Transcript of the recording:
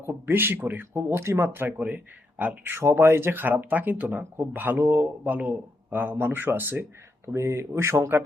খুব বেশি করে, খুব অতিমাত্রায় করে। আর সবাই যে খারাপ তা কিন্তু না, খুব ভালো ভালো মানুষও আছে। তবে ওই সংখ্যাটা।